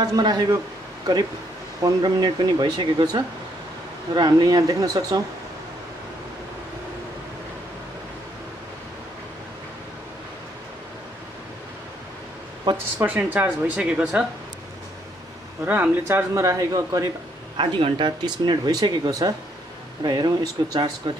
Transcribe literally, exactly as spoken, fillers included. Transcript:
चार्जमा राखेको करिब पन्ध्र मिनट पनि भइसकेको छ र हामीले यहाँ देख्न सक्छौँ पच्चिस पर्सेन्ट चार्ज भइसकेको छ र हामीले चार्जमा राखेको करिब आधी घन्टा तिस मिनट भइसकेको छ र हेरौँ यसको चार्ज कति।